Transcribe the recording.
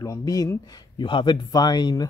Long bean, you have it vine.